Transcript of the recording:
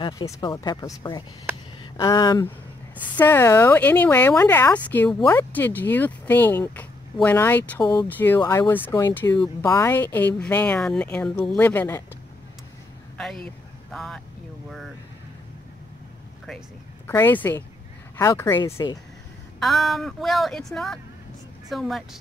A fistful of pepper spray. So anyway, I wanted to ask you, what did you think when I told you I was going to buy a van and live in it? I thought you were crazy. Crazy. How crazy? Well, it's not so much